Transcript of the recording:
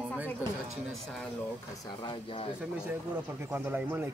Momento, esa china está loca, está rayada. Yo estoy muy seguro porque cuando la vimos en la